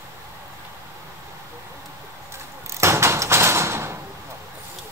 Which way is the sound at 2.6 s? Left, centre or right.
Right.